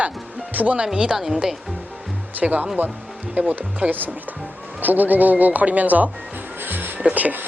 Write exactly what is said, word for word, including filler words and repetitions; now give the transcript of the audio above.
두 번 하면 이 단인데 제가 한번 해보도록 하겠습니다. 구구구구구 거리면서 이렇게.